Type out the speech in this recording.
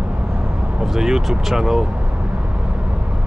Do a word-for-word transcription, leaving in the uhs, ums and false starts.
Of the YouTube channel.